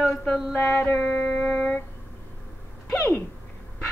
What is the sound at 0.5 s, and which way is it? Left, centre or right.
Mantra, left.